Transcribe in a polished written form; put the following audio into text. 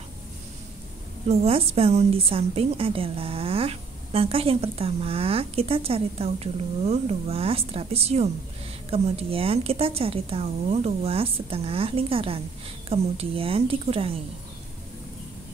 Luas bangun di samping adalah, langkah yang pertama, kita cari tahu dulu luas trapesium. Kemudian kita cari tahu luas setengah lingkaran. Kemudian dikurangi.